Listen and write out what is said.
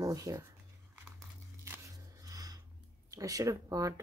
More here. I should have bought